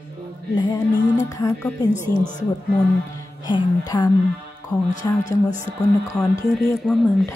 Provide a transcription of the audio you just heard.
และอันนี้นะคะก็เป็นเสียงสวดมนต์แห่งธรรมของชาวจังหวัดสกลนครที่เรียกว่าเมือง